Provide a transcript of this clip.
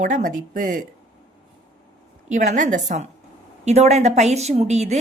மதிப்பு. இவ்வளோ தான் இந்த சம். இதோட இந்த பயிற்சி முடியுது.